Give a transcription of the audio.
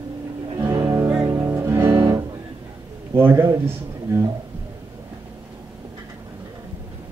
Well, I gotta do something now.